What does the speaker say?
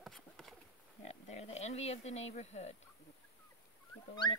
Yeah, they're the envy of the neighborhood. People want to